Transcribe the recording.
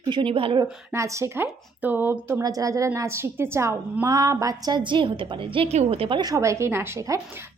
ভীষণই ভালো নাচ শেখায়। তো তোমরা যারা যারা নাচ শিখতে চাও, মা বাচ্চা যে হতে পারে, যে কেউ হতে পারে, সবাইকেই নাচ শেখায়।